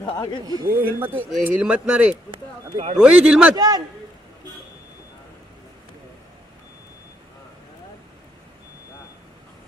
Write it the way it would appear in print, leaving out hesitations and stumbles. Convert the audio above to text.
हिलमत. ए, हिलमत ना रे रोहित, हिलमत.